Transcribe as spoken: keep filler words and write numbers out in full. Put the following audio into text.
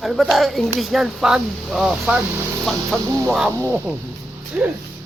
Ano ba tayo English niyan? Fog? Oh, fog. Fog, fog mo mukha mo.